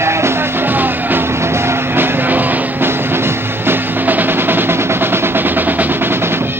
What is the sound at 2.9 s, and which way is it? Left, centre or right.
Music, right.